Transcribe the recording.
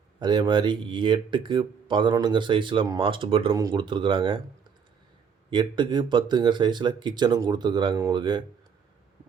அதே மாதிரி 8க்கு 11ங்கிற சைஸில் மாஸ்டர் பெட்ரூமும் கொடுத்துருக்குறாங்க. 8க்கு 10ங்கிற சைஸில் கிச்சனும் கொடுத்துருக்குறாங்க உங்களுக்கு.